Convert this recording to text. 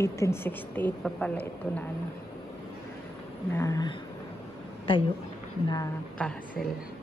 1868 pa pala ito na ano, na tayo na castle.